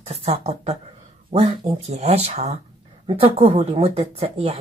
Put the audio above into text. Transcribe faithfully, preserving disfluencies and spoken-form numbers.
تساقط وانتعاشها. نتركوه لمدة يعني.